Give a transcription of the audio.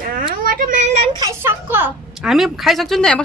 Watermelon खाइसक्यो। हामी खाइसक्छौँ नि त यहाँ।